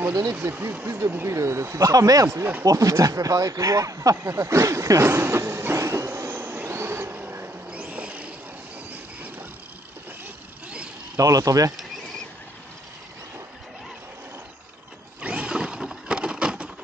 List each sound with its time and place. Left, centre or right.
0.1 s speech: right
5.1 s train: right
7.7 s a sound: centre
8.9 s vehicle: right
11.1 s speech: right
15.2 s wild animals: centre